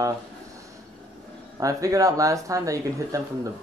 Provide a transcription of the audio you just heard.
I figured out last time that you can hit them from the